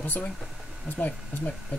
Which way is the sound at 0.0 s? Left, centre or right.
Left.